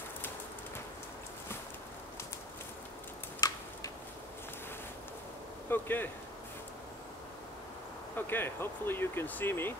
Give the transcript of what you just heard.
Okay, hopefully you can see me.